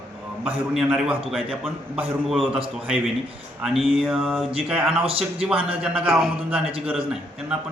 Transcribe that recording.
बाहेरून येणारी वाहतूक आहे ते आपण बाहेरून वळवत असतो हायवेनी आणि जी काय अनावश्यक जी वाहनं ज्यांना गावामधून जाण्याची गरज नाही त्यांना आपण.